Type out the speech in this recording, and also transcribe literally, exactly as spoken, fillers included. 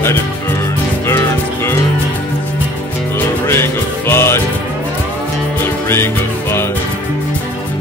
And it burns, burns, burns. The ring of fire, the ring of fire.